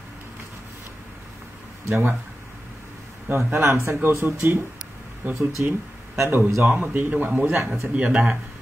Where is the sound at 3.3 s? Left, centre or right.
Right.